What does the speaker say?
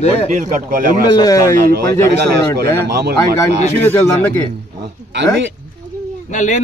వడ్డీలు కట్టుకోలేము. ఎమ్మెల్యే పని చేపిస్తున్నాడు అంటే ఆయన విషయం తెలియదు అన్నకి. అని.